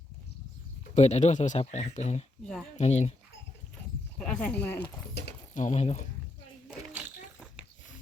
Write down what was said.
เปิดเอาด้วยโทรศัพท์ข่อยเปิดให้นะ จ้ะ นั่นนี่นะ เอาใส่ข้างใน ออกมาให้ดู